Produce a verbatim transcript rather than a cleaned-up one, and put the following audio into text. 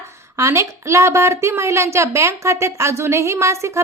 अनेक लाभार्थी महिलांच्या बँक खात्यात अजूनही मासिक.